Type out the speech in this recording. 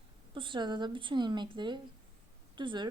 Bu sırada da bütün ilmekleri düz örüp.